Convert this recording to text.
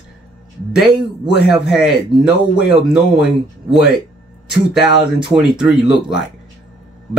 They would have had no way of knowing what 2023 looked like.